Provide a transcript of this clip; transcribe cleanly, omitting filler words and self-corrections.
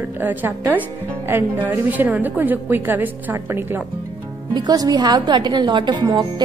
chapters and ரிவிஷனை வந்து கொஞ்சம் குயிக்காகவே start பண்ணிக்கலாம். Because we have to attend a lot of mock.